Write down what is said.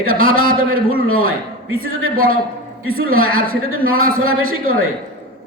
এটা বাবা আদমের ভুল নয়। পিছে যদি বড় কিছু লয় আর সেটা যদি নড়াচড়া বেশি করে,